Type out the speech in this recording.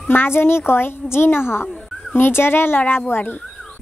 মাজনী কয়, যি নহওক, নিজৰে ল'ৰা বোৱাৰী।